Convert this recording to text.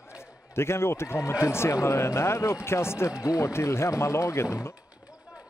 Det kan vi återkomma till senare när uppkastet går till hemmalaget.